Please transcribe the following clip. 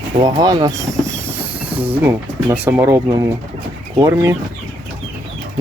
Вага на саморобному кормі.